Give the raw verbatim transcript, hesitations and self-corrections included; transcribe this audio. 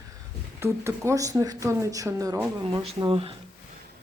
Тут також ніхто нічого не робить, можна.